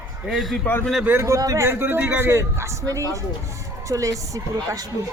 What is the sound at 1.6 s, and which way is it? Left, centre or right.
Speech, right.